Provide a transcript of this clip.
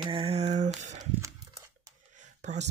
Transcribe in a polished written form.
Have